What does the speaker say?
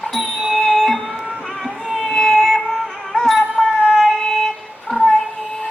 ยิ้ม ยิ้มละไม ใคร